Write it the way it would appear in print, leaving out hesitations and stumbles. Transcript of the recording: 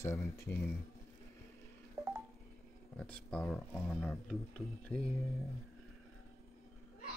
17. Let's power on our Bluetooth here.